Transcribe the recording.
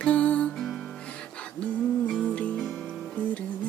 나 눈물이 흐르네.